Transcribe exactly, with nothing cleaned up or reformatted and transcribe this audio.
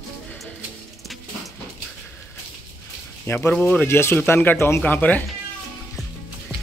यहाँ पर वो रजिया सुल्तान का टॉम कहाँ पर है?